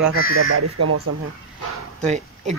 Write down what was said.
थोड़ा सा पूरा बारिश का मौसम है। तो एक।